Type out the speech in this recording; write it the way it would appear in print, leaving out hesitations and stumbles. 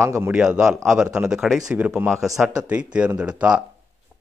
தாங்க முடியாததால் அவர் தனது கடைசி விருப்பமாக சட்டத்தை தேர்ந்தெடுத்தார்.